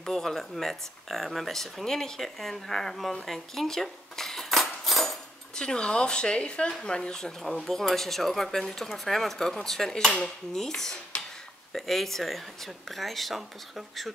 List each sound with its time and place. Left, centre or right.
0.0 s speech: centre
5.6 s speech: centre
6.8 s dishes: centre
7.4 s speech: centre
9.6 s dishes: centre
11.7 s speech: centre